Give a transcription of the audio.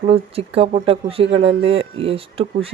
ಚಿಕ್ಕ ಪುಟ್ಟ ಖುಷಿಗಳಲ್ಲಿ ಎಷ್ಟು ಖುಷಿ.